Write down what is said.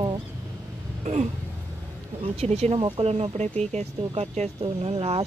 చిన్న చిన్న మొక్కలు ఉన్నప్పుడే పీకేస్తూ కట్ చేస్తూ ఉన్నాను. లాస్ట్.